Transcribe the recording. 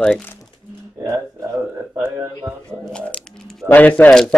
Like, Yeah, if I got enough, like I said, it's